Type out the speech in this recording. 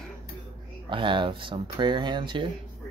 I have some prayer hands here.